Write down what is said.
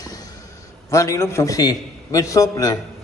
Và Linux chống xì bên shop này.